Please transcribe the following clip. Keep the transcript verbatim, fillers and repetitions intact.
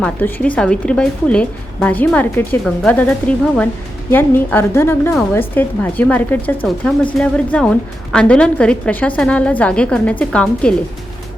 मातोश्री सावित्रीबाई फुले भाजी मार्केटचे गंगादादा त्रिभुवन यांनी अर्धनग्न अवस्थेत भाजी मार्केटच्या चौथ्या मजल्यावर जाऊन आंदोलन करीत प्रशासनाला जागे करण्याचे काम केले.